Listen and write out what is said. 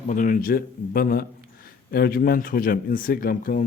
Yapmadan önce bana Ercüment Hocam Instagram kanalına.